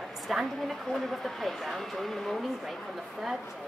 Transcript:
Standing in a corner of the playground during the morning break on the third day.